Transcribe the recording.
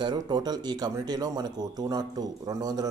Total ఈ కమ్యూనిటీలో మనకు 202 200.